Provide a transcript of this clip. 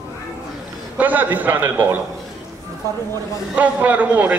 Cosa ha di strano il volo? Non fa rumore. Non fa rumore.